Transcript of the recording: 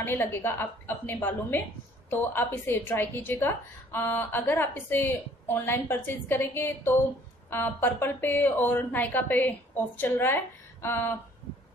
आने लगेगा आप अपने बालों में। तो आप इसे ट्राई कीजिएगा। अगर आप इसे ऑनलाइन परचेज करेंगे तो पर्पल पे और नायका पे ऑफ चल रहा है।